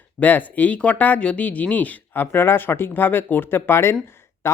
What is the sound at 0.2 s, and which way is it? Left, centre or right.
Speech, left.